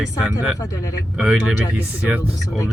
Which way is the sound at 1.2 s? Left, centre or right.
Centre.